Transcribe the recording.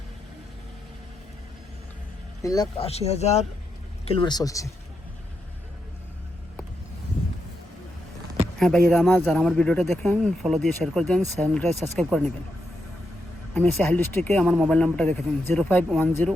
3,80,000 kilometre চলছে। হ্যাঁ ভাইয়েরা আমার, যারা আমার ভিডিওটা দেখেন ফলো দিয়ে শেয়ার করে দেন, চ্যানেলটা সাবস্ক্রাইব করে নেবেন। আমি এসে হাল ডিস্ট্রিক্টে, আমার মোবাইল নাম্বারটা রেখে দিন 0510।